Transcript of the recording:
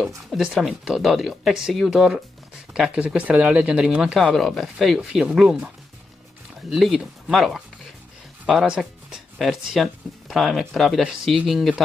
Addestramento, Dodrio, Exeggutor. Cacchio, se questa era della Legendary mi mancava, però vabbè. Fear of Gloom, Lickitung, Marowak, Parasect, Persian, Prime, Rapidash, Seeking,